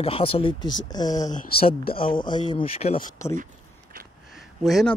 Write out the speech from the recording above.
حصلت، سد أو اي مشكلة في الطريق. وهنا.